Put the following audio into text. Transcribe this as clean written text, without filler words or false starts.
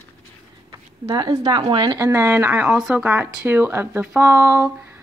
That is that one. And then I also got two of the fall.